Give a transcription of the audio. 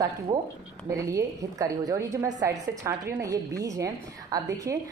ताकि वो मेरे लिए हितकारी हो जाए। और ये जो मैं साइड से छांट रही हूँ ना, ये बीज हैं, आप देखिए।